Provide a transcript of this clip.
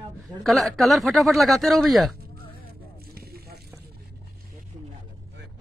Colour फटाफट लगाते रहो भैया।